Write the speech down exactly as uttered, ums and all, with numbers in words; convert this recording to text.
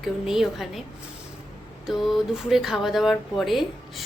কেউ নেই ওখানে। তো দুপুরে খাওয়া দাওয়ার পরে।